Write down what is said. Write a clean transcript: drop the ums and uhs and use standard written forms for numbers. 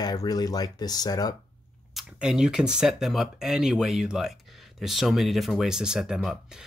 I really like this setup. And you can set them up any way you'd like. There's so many different ways to set them up.